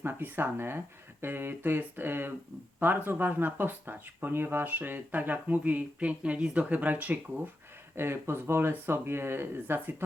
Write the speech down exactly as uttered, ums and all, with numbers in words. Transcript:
Napisane. To jest bardzo ważna postać, ponieważ tak jak mówi pięknie list do Hebrajczyków, pozwolę sobie zacytować.